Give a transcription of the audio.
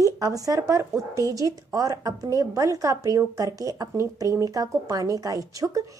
अवसर पर उत्तेजित और अपने बल का प्रयोग करके अपनी प्रेमिका को पाने का इच्छुक।